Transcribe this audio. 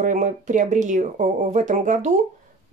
Мы приобрели в этом году.